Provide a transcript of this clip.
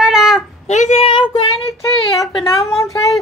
This is old Granny Tiff, and I want to say